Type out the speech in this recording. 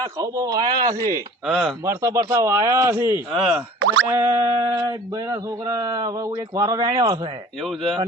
ઘઉં બહુ આયા છે. મરસા બરસા વાયા છે. અને બૈરા છોકરા હવે એક વારો વેણ્યો છે. એવું છે.